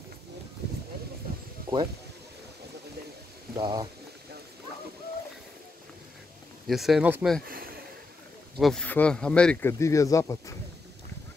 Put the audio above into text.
Кое? Да. Ние все едно сме в Америка, Дивия Запад.